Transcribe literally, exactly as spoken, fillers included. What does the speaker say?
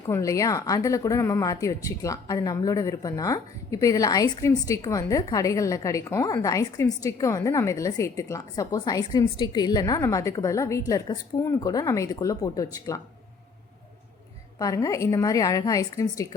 இருக்கும் இல்லையா, அதில் கூட நம்ம மாற்றி வச்சுக்கலாம். அது நம்மளோட விருப்பம் தான். இப்போ இதில் ice cream stick வந்து கடைகளில் கிடைக்கும். அந்த ஐஸ்கிரீம் ஸ்டிக்கை வந்து நம்ம இதில் சேர்த்துக்கலாம். Suppose ice cream stick இல்லைன்னா நம்ம அதுக்கு பதிலாக வீட்டில் இருக்க ஸ்பூன் கூட நம்ம இதுக்குள்ளே போட்டு வச்சுக்கலாம். பாருங்கள், இந்த மாதிரி அழகாக ஐஸ்கிரீம் ஸ்டிக்கை.